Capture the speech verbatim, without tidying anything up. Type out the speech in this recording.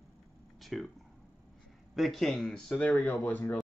to the Kings. So there we go, boys and girls.